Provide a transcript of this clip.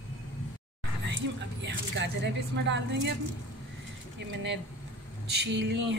अब ये हम गाजरें भी इसमें डाल देंगे अपनी। ये मैंने छीली।